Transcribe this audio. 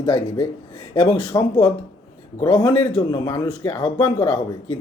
বিদায় নিবে এবং সম্পদ গ্রহণের জন্য মানুষকে আহ্বান করা হবে। কিন্তু।